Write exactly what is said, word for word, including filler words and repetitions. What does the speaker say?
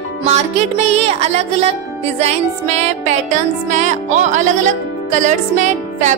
Market में ये अलग अलग डिजाइन्स में, पैटर्न्स में और अलग अलग कलर्स में।